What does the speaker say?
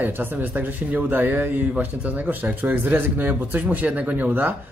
Czasem jest tak, że się nie udaje i właśnie to jest najgorsze. Jak człowiek zrezygnuje, bo coś mu się jednego nie uda,